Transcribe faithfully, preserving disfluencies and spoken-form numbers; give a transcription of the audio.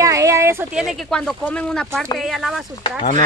Ella eso tiene que cuando comen una parte, ella lava sus trastes. Ah, no.